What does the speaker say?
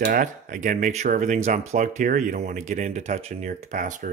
That. Again, make sure everything's unplugged here. You don't want to get into touching your capacitor.